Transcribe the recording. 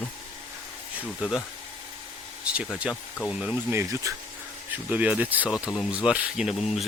Şurada da çiçek açan kavunlarımız mevcut. Şurada bir adet salatalığımız var. Yine bunun